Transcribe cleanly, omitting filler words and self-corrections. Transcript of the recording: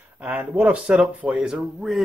And what I've set up for you is a really